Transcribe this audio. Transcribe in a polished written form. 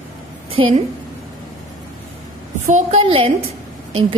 Thin, focal length increase.